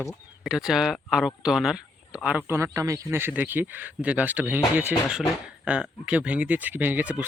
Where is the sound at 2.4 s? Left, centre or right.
Right.